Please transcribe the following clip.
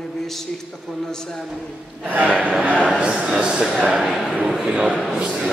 Nebesih, tako na zemlji. Daj nam danes naš vsakdanji kruh in odpusti.